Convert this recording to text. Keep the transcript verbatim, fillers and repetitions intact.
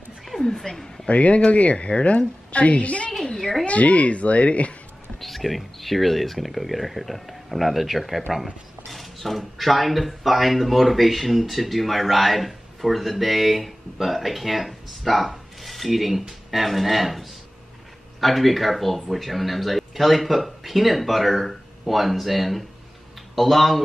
This guy's insane. Are you gonna go get your hair done? Jeez. Are you gonna get your hair done? Jeez, lady. Just kidding. She really is gonna go get her hair done. I'm not a jerk, I promise. So I'm trying to find the motivation to do my ride for the day, but I can't stop eating M and M's. I have to be careful of which M and M's I eat. Kelly put peanut butter ones in, along